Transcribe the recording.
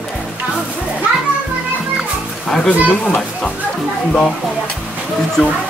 아, 그래도 이 정도면 맛있다. 나 드십시오.